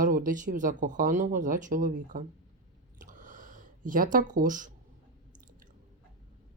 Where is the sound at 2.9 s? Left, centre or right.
Right.